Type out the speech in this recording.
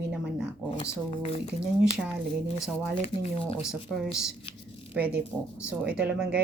Naman na ako. So, ganyan nyo siya. Lagay niyo sa wallet ninyo o sa purse. Pwede po. So, ito lamang, guys.